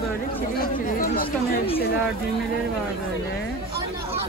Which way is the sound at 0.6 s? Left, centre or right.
Left.